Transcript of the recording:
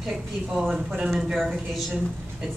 Pick people and put them in verification. It's